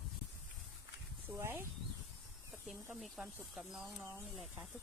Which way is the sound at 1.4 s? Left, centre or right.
Right.